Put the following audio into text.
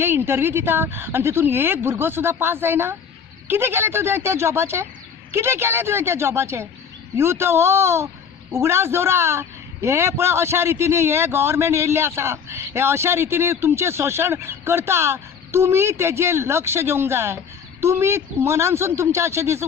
Interview दिता आनी तितून एक भुरगो सुद्दां पास जायना. कितें केलें तुवें त्या जॉबाचें? कितें केलें तुवें त्या जॉबाचें? यूथ हो उगडास दवरा, हे पळय अशा रितीन हे गव्हर्मेंट येयल्लें आसा, हे अशा रितीन तुमचें शोशण करता. तुमी तेजेर लक्ष घेवंक जाय. तुमी मनानसून तुमच्या अशें दिसूंक.